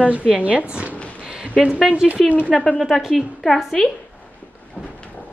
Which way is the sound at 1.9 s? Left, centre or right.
Right.